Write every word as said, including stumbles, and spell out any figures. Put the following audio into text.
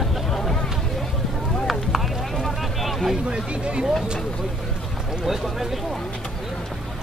Ahí con el Tito y vos. ¿Podés correr, viejo?